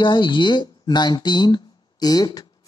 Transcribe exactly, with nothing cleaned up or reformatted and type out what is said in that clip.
है ये nineteen eight.